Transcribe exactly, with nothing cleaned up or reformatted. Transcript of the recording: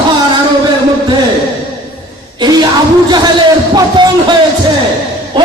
আরবের মধ্যে এই আবু জাহেলের পতন হয়েছে।